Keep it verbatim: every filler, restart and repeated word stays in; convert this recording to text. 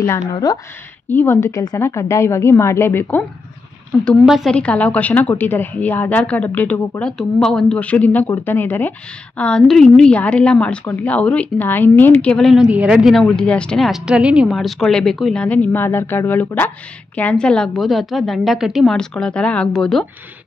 ಅನ್ನೋರು ಈ ಒಂದು ಕೆಲಸನ ಕಡ್ಡಾಯವಾಗಿ ಮಾಡಲೇಬೇಕು. ತುಂಬ ಸರಿ ಕಾಲಾವಕಾಶನ ಕೊಟ್ಟಿದ್ದಾರೆ. ಈ ಆಧಾರ್ ಕಾರ್ಡ್ ಅಪ್ಡೇಟಿಗೂ ಕೂಡ ತುಂಬ ಒಂದು ವರ್ಷದಿಂದ ಕೊಡ್ತಾನೆ ಇದ್ದಾರೆ. ಅಂದರೂ ಇನ್ನೂ ಯಾರೆಲ್ಲ ಮಾಡಿಸ್ಕೊಂಡಿಲ್ಲ ಅವರು ನಾ ಇನ್ನೇನು ಕೇವಲ ಇನ್ನೊಂದು ಎರಡು ದಿನ ಉಳಿದಿದೆ ಅಷ್ಟೇ. ಅಷ್ಟರಲ್ಲಿ ನೀವು ಮಾಡಿಸ್ಕೊಳ್ಳೇಬೇಕು. ಇಲ್ಲಾಂದರೆ ನಿಮ್ಮ ಆಧಾರ್ ಕಾರ್ಡ್ಗಳು ಕೂಡ ಕ್ಯಾನ್ಸಲ್ ಆಗ್ಬೋದು ಅಥವಾ ದಂಡ ಕಟ್ಟಿ ಮಾಡಿಸ್ಕೊಳ್ಳೋ ಥರ ಆಗ್ಬೋದು.